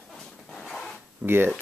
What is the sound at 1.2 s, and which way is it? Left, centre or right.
Speech, right.